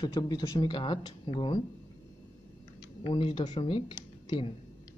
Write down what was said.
124.8 গুণ 19.3।